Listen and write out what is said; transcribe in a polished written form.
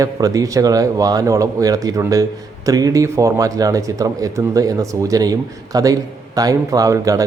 പ്രതീക്ഷകളെ വാനോളം ഉയർത്തിയിട്ടുണ്ട്. 3D ഫോർമാറ്റിലാണ് ചിത്രം എത്തുന്നത് എന്ന സൂചനയും കഥയിൽ ടൈം ട്രാവൽ.